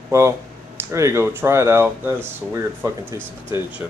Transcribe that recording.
Well, there you go. Try it out. That's a weird fucking tasting potato chip.